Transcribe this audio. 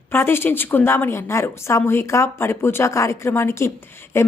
ప్రతిష్ఠించుకుందామని అన్నారు. సామూహిక పడిపూజ కార్యక్రమానికి